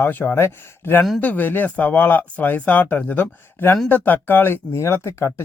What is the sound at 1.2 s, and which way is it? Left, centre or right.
Speech, left.